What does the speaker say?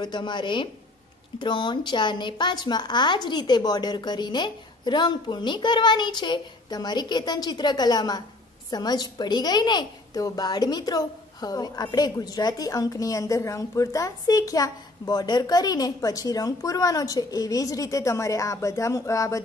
તમારે 3, 4 ને 5માં આ જ રીતે બોર્ડર કરીને રંગપૂર્ણી કરવાની છે તમારી કેતન ચિત્રકલામાં. સમજ પડી ગઈ ને? તો બાળ મિત્રો, હવે આપણે ગુજરાતી અંકની અંદર રંગ પૂરતા શીખ્યા, બોર્ડર કરીને પછી રંગ પૂરવાનો છે. એવી જ રીતે તમારે આ બધા.